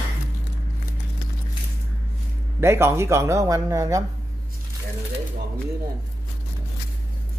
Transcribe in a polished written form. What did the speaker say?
Đế còn với còn nữa không anh Gấm? Dạ, đế còn dưới đó.